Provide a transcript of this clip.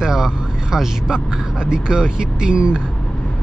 HVAC, adică Heating.